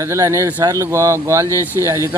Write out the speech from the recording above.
ప్రజలు అనేక సార్లు గోల్ చేసి అధికారులు.